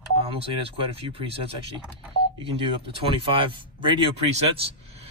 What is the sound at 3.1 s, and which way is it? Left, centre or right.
A man's voice, centre.